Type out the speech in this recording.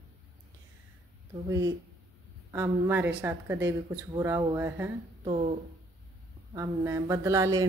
तो भाई, हमारे साथ कदे भी कुछ बुरा हुआ है तो हमने बदला लेने।